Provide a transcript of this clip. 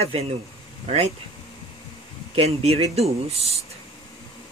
Revenue, alright, can be reduced.